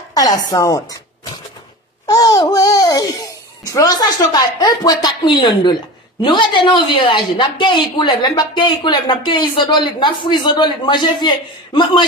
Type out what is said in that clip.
Ala sanwont. Oh wey! Florence achte yon kay 1.4 milyon dola. Nou rete nan yon vye raje. N ap keyi koulèv. Lè n p ap keyi koulèv, n ap keyi zandolit, n ap fri zandolit, manje vye, manje.